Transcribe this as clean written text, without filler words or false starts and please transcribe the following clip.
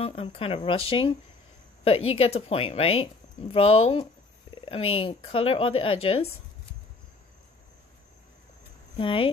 I'm kind of rushing, but you get the point, right? Color all the edges, right?